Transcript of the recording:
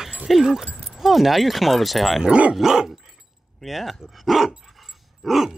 Hello. Oh, now you're coming over to say hi. Yeah.